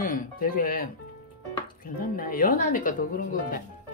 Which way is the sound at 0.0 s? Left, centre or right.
Left.